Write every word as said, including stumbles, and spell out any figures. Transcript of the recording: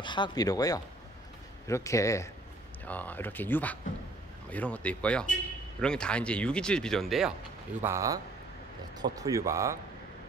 화학 비료고요. 이렇게 어, 이렇게 유박 뭐 이런 것도 있고요. 이런 게 다 이제 유기질 비료인데요. 유박, 토토 유박.